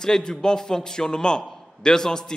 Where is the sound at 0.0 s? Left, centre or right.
Centre.